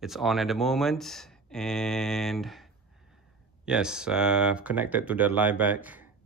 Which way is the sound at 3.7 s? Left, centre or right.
Centre.